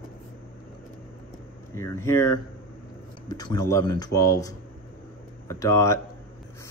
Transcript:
Here and here, between 11 and 12, a dot.